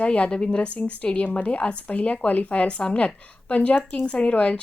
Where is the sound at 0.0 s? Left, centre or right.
Left.